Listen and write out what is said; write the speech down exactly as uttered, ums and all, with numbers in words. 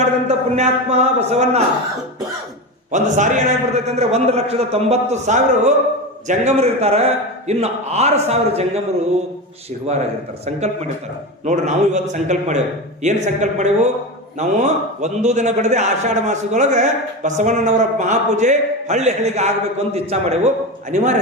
ಮಾಡಿದಂತ ಪುಣ್ಯಾತ್ಮ ಬಸವಣ್ಣ. ಒಂದು ಸಾರಿ ಏನಾಗ್ಬಿಡ್ತೈತೆ ಅಂದ್ರೆ ಒಂದು ಲಕ್ಷದ ತೊಂಬತ್ತು ಸಾವಿರ ಜಂಗಮರು ಇರ್ತಾರ, ಇನ್ನು ಆರು ಸಾವಿರ ಜಂಗಮರು ಸಿಗುವಾರಾಗಿರ್ತಾರೆ. ಸಂಕಲ್ಪ ಮಾಡಿರ್ತಾರೆ. ನೋಡ್ರಿ, ನಾವು ಇವತ್ತು ಸಂಕಲ್ಪ ಮಾಡೇವು. ಏನ್ ಸಂಕಲ್ಪ ಮಾಡೇವು? ನಾವು ಒಂದು ದಿನ ಬಿಡದೆ ಆಷಾಢ ಮಾಸದೊಳಗೆ ಬಸವಣ್ಣನವರ ಮಹಾಪೂಜೆ ಹಳ್ಳಿ ಹಳ್ಳಿಗೆ ಆಗ್ಬೇಕು ಅಂತ ಇಚ್ಛಾ ಮಾಡೇವು. ಅನಿವಾರ್ಯ.